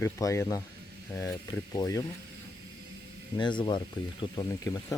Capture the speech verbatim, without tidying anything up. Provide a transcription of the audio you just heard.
Припаяна е, припоєм, не зваркою. Тут тоненький метал.